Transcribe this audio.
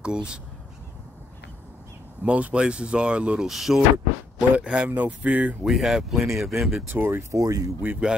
Most places are a little short, but have no fear, we have plenty of inventory for you. We've got